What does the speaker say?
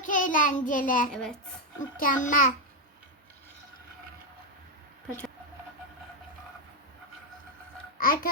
Eğlenceli. Evet. Mükemmel.